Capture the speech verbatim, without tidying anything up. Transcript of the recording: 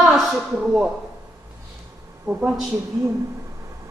Наших рот. Побачив він.